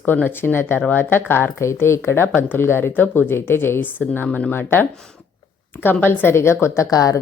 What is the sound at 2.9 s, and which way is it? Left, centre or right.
Speech, left.